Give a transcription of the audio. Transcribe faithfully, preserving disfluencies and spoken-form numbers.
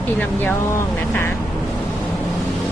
พี่ลำยองนะคะ